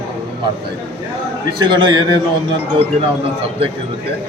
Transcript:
ಮಾಡ್ತಾಯಿದ್ದೀವಿ. ವಿಷಯಗಳು ಏನೇನು ಒಂದೊಂದು ದಿನ ಒಂದೊಂದು ಸಬ್ಜೆಕ್ಟ್ ಇರುತ್ತೆ.